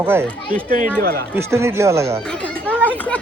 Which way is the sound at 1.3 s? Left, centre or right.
Centre.